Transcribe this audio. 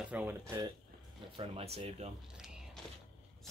Throw in a pit. A friend of mine saved them.